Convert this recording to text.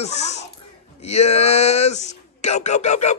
Yes. Go, go, go, go.